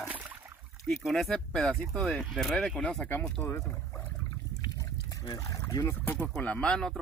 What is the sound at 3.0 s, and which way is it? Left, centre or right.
Speech, centre.